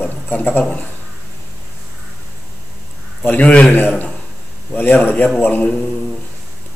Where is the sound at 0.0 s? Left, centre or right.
Left.